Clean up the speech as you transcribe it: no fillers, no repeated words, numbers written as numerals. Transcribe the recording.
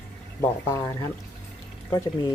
บ่อปลานะครับ ก็จะมี